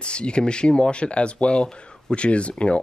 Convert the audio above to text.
You can machine wash it as well, which is, you know,